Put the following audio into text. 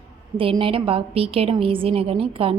దేన్నైనా బాగా పీకేయడం ఈజీనే కానీ.